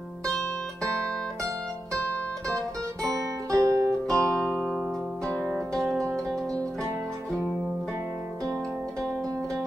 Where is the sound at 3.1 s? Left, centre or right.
Right.